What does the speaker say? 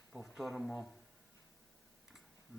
Повторимо.